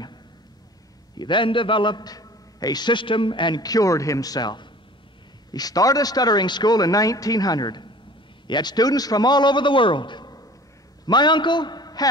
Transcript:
He then developed a system and cured himself. He started a stuttering school in 1900. He had students from all over the world. My uncle had